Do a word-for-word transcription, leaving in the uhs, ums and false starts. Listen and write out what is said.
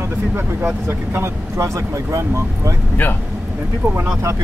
The feedback we got is like it kind of drives like my grandma, right? Yeah. And people were not happy.